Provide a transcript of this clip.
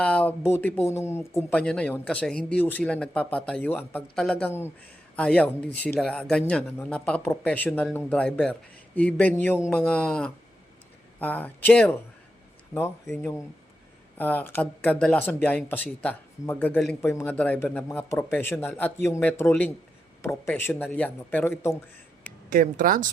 Buti po nung kumpanya na yon kasi hindi ho sila nagpapatayuan. Pag talagang ayaw, hindi sila ganyan. Ano? Napaka-professional ng driver. Even yung mga chair, no? Yun yung kadalasan biyaheng Pacita. Magagaling po yung mga driver na mga professional at yung Metrolink, professional yan. No? Pero itong Chemtrans,